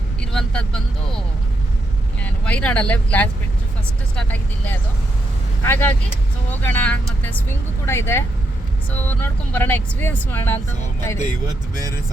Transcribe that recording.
ಇರುವಂಥದ್ದು ಬಂದು ವಯನಾಡಲ್ಲೇ glass bridge first start ಆಗಿದ್ದಿಲ್ಲೇ ಅದು. ಹಾಗಾಗಿ ಸೊ ಹೋಗೋಣ, ಮತ್ತು ಸ್ವಿಂಗು ಕೂಡ ಇದೆ. ಸೊ ನೋಡ್ಕೊಂಡ್ ಬರೋಣ, ಎಕ್ಸ್ಪೀರಿಯನ್ಸ್ ಮಾಡೋಣ ಅಂತ ಹೋಗ್ತಾ ಇದ್ದೀವಿ. ಮತ್ತೆ ಇವತ್ತು ಬೇರೆ.